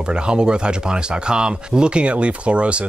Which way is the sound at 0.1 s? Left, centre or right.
Right.